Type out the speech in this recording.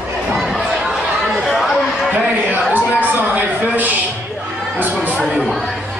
Hey, this next song, hey Fish, this one's for you.